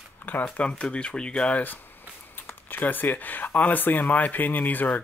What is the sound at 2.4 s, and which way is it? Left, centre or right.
Speech, left.